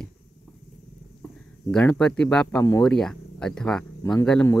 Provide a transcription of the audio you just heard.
ગણપતિ બાપ્પા મોર્યા અથવા મંગલ.